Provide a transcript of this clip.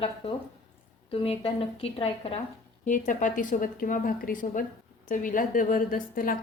लागतो. तुम्ही एकदा नक्की ट्राय करा. हे चपातीसोबत किंवा भाकरीसोबत चवीला जबरदस्त लागतं.